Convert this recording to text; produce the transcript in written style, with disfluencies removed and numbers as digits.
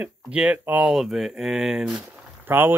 Get all of it, and probably.